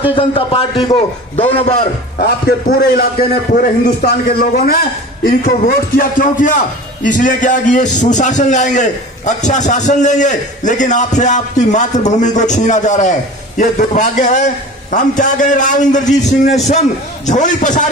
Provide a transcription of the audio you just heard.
जनता party को दोनों बार आपके पूरे इलाके ने, पूरे हिंदुस्तान के लोगों ने इनको वोट किया। क्यों किया? इसलिए क्या कि ये सुशासन लाएंगे, अच्छा शासन देंगे, लेकिन आपसे आपकी मातृभूमि को छीना जा रहा है। ये दुर्भाग्य है। हम क्या कहें, राव इंद्रजीत सिंह ने स्वयं झोली पसारी।